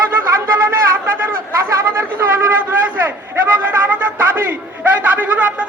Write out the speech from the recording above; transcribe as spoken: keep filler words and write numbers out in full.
আন্দোলনে আপনাদের কাছে আমাদের কিছু অনুরোধ রয়েছে এবং এটা আমাদের দাবি। এই দাবিগুলো আপনাদের।